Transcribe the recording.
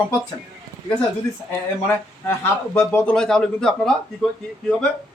পাচ্ছেন, ঠিক আছে? যদি মানে হাত বদল হয় তাহলে কিন্তু আপনারা কি হবে?